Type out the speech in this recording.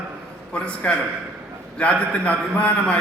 പുരസ്കാരം രാജ്യത്തിന്റെ അഭിമാനമായി.